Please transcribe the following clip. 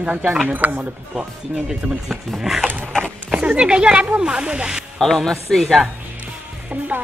平常家里面剥毛的不剥，今天就这么激进。是不是这个用来剥毛豆的？好了，我们试一下。怎么剥？